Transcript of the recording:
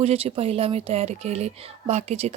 पूजेची पहिला मी तयारी केली, बाकीची.